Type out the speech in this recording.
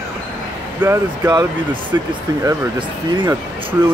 That has got to be the sickest thing ever. Just feeding a trillion.